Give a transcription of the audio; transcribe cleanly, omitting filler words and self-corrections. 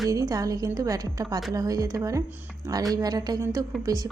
দিয়ে দিই, তাহলে কিন্তু ব্যাটারটা পাতলা হয়ে যেতে পারে। আর এই ব্যাটারটা কিন্তু খুব বেশি